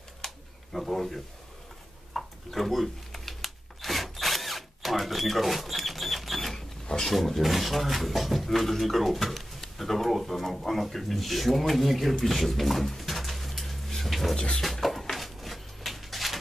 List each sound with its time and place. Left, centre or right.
0.7 s speech: centre
12.2 s pigeon: centre
14.3 s music: centre
14.6 s a sound: centre